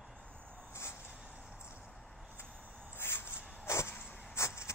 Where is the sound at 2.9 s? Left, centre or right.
Left.